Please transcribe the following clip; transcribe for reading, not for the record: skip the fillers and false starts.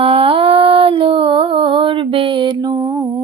আলোর বেনু।